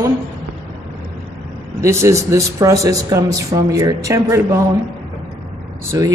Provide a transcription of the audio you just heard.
This process comes from your temporal bone. So